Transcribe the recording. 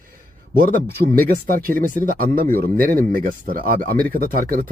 Bu arada şu megastar kelimesini de anlamıyorum. Nerenin megastarı? Abi Amerika'da Tarkan'ı